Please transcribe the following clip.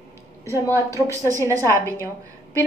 Sa mga troops na sinasabi nyo.